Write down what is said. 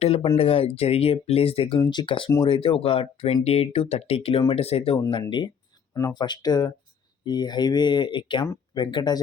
రొట్టెల పండుగ జరిగే ప్లేస్ దగ్గర నుంచి కసుమూరు అయితే ఒక 28 to 30 kilometers అయితే ఉందండి. మనం ఫస్ట్ ఈ హైవే ఎక్కాం.